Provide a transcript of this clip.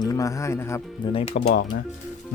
นี้มาให้นะครับ อยู่ในกระบอกนะ